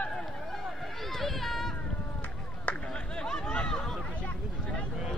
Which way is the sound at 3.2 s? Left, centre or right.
Centre.